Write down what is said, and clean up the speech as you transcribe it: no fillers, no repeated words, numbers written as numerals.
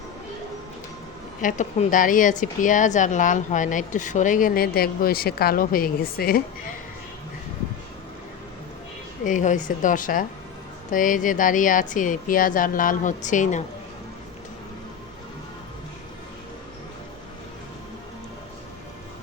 এতক্ষণ দাঁড়িয়ে আছি, পেঁয়াজ আর লাল হয় না, একটু সরে গেলে দেখবো এসে কালো হয়ে গেছে। এই হয়েছে দশা। তো এই যে দাঁড়িয়ে আছি, পেঁয়াজ আর লাল হচ্ছেই না।